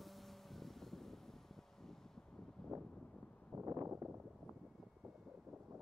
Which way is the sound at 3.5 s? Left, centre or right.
Right.